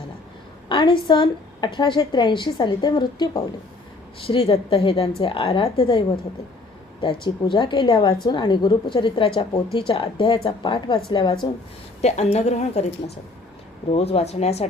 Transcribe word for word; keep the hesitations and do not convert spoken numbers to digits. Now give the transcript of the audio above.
झाला आणि सन अठराशे त्र्याऐंशी साली ते मृत्यू पावले. श्री दत्त हे त्यांचे आराध्य दैवत होते. त्याची पूजा केल्या वाचून आणि गुरुचरित्राच्या पोथीच्या अध्यायाचा पाठ वाचल्या वाचून ते अन्नग्रहण करीत नसत. रोज वाचण्यासाठी.